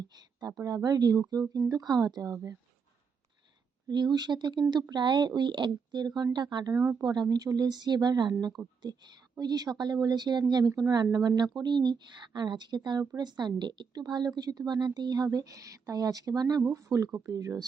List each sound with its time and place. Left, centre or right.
0.6 s speech: right
3.8 s a woman's voice: right
16.7 s speech: right